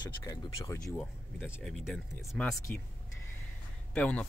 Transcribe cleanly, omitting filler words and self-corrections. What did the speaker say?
Troszeczkę jakby przechodziło, widać ewidentnie z maski. Pełno.